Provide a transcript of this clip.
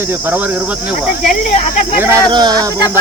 ಬರೋವರೆಗೆ ಇರ್ಬೇಕು ನೀವು. ಜಲ್ದಿ ಅಕಸ್ಮಾತ್ ಏನಾದ್ರೂ ಒಂದು.